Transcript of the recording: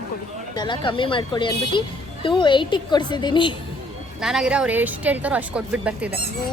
ಎಲ್ಲ ಕಮ್ಮಿ ಮಾಡ್ಕೊಡಿ ಅಂದ್ಬಿಟ್ಟು 280ಗೆ ಕೊಡ್ಸಿದ್ದೀನಿ. ನಾನಾಗಿರೋ ಅವ್ರು ಎಷ್ಟು ಹೇಳ್ತಾರೋ ಅಷ್ಟು ಕೊಟ್ಬಿಟ್ಟು ಬರ್ತಿದ್ದೆ.